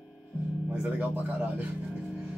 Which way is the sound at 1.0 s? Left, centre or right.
Right.